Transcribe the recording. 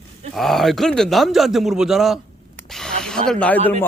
아, 그런데 남자한테 물어보잖아. 다들 나이 들면.